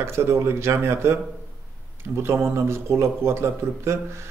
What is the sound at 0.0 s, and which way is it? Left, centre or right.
A man's voice, right.